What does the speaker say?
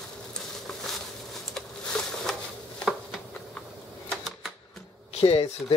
Okay, so